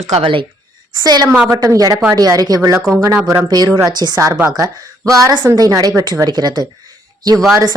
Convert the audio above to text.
கவலை. சேலம் மாவட்டம் எடப்பாடி அருகே உள்ள கொங்கணாபுரம் பேரூராட்சி சார்பாக வார சந்தை நடைபெற்று வருகிறது. இவ்வாறு.